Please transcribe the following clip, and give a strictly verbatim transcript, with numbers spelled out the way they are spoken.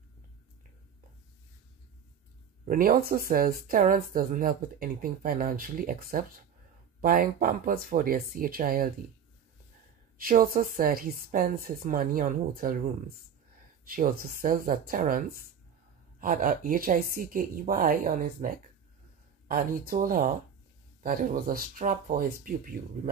Renee also says Terrence doesn't help with anything financially except buying Pampers for their C H I L D. She also said he spends his money on hotel rooms. She also says that Terrence had a H I C K E Y on his neck, and he told her that it was a strap for his pew-pew.